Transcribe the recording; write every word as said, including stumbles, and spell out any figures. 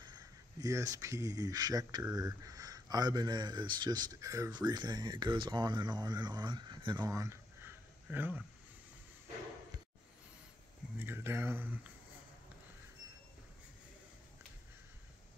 E S P, Schecter, Ibanez, just everything. It goes on and on and on and on and on. You go down.